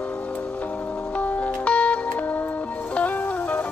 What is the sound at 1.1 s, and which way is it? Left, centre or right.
Music, left.